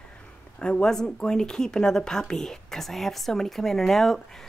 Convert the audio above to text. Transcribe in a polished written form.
I wasn't going to keep another puppy because I have so many come in and out.